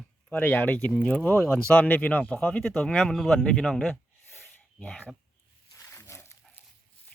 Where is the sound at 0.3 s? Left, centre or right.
Centre.